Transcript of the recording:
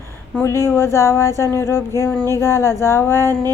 मुली व जावयाचा निरोप घेऊन निघाला. जावयाने.